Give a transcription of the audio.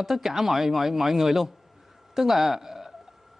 Tất cả mọi mọi mọi người luôn. Tức là.